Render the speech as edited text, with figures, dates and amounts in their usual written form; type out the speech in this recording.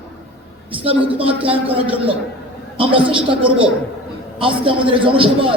ইসলামী হুকুমাত কায়েম করার জন্য আমরা চেষ্টা করব। আজকে আমাদের এই জনসভায়।